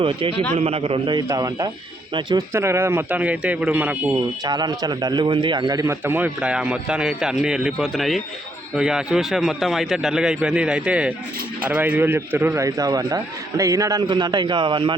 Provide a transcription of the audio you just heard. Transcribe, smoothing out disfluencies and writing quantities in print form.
వచ్చేసి ఇప్పుడు మనకు రెండో ఈతావంట. మనం చూస్తున్నారు కదా, మొత్తానికి అయితే ఇప్పుడు మనకు చాలా అంటే చాలా డల్లుగా ఉంది అంగడి మొత్తము. ఇప్పుడు ఆ మొత్తానికి అయితే అన్నీ వెళ్ళిపోతున్నాయి. ఇక చూసే మొత్తం అయితే డల్గా అయిపోయింది. ఇది అయితే 65,000 చెప్తుర్రు రైతు అంట. అంటే ఈనాడు అనుకుందంట, ఇంకా 1 మంత్.